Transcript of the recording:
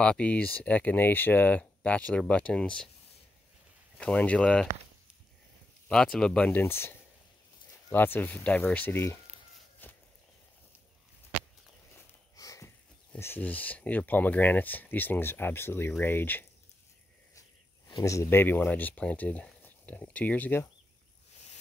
Poppies, echinacea, bachelor buttons, calendula, lots of abundance, lots of diversity. These are pomegranates. These things absolutely rage. And this is a baby one I just planted, I think 2 years ago.